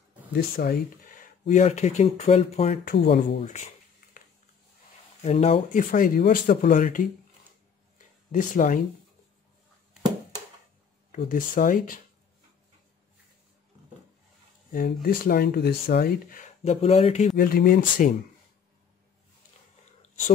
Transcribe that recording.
this side, we are taking 12.21 volts. And now if I reverse the polarity, this line to this side and this line to this side, the polarity will remain same. So